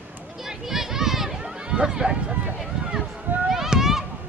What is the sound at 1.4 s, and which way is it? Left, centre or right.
Run, centre.